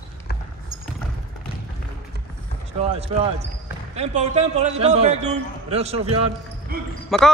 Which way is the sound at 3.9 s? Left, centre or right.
Right.